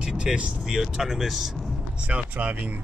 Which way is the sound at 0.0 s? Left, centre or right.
Centre.